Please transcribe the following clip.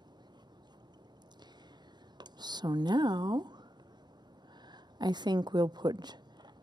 So now I think we'll put